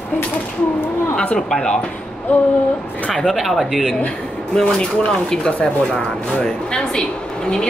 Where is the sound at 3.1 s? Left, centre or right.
Centre.